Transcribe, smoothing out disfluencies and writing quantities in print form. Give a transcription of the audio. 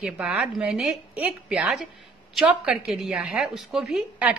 के बाद मैंने एक प्याज चॉप करके लिया है, उसको भी ऐड।